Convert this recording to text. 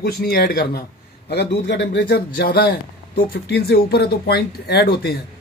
कुछ नहीं ऐड करना। अगर दूध का टेम्परेचर ज़्यादा है तो 15 से ऊपर है तो पॉइंट ऐड होते हैं।